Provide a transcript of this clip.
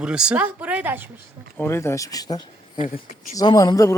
Burası. Bak burayı da açmışlar. Orayı da açmışlar. Evet. Zamanında.